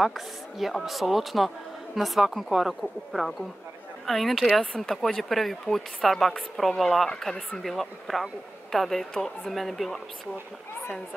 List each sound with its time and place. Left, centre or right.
0.0 s speech: centre